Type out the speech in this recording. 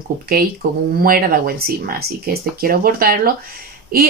Cupcake con un muérdago encima, así que este quiero bordarlo. Y